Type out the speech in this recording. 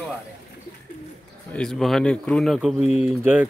इस बहाने कोरोना को भी इंजॉय।